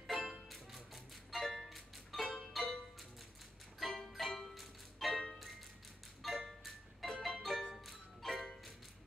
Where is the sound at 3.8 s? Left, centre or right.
Centre.